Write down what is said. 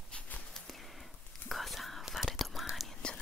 Cosa fare domani in generale?